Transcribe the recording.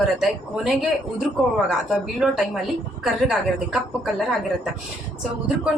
ಬರುತ್ತೆ. ಕೊನೆಗೆ ಉದುರ್ಕೊಳ್ಳುವಾಗ ಅಥವಾ ಬೀಳೋ ಟೈಮಲ್ಲಿ ಕರ್ರಗಾಗಿರುತ್ತೆ, ಕಪ್ಪು ಕಲರ್ ಆಗಿರುತ್ತೆ. ಸೊ ಉದುರ್ಕೊಂಡು.